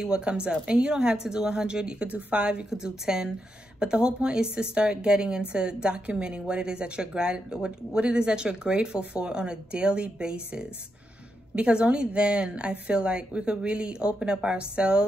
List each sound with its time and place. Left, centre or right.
0.0 s a woman's voice: right
2.0 s a woman's voice: right
2.7 s a woman's voice: centre